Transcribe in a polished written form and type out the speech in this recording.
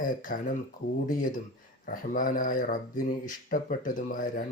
ഖനം കൂടിയതും റഹ്മാനായ റബ്ബിന് ഇഷ്ടപ്പെട്ടതുമായ.